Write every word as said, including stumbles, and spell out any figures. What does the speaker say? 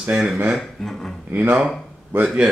Understand it, man. Mm-mm. You know? But yeah.